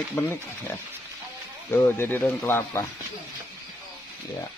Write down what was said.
Benik ya. Tuh, jadi daun kelapa. Ya.